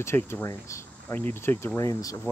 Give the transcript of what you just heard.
To take the reins. I need to take the reins of what